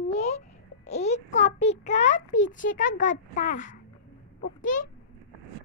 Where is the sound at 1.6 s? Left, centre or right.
Left.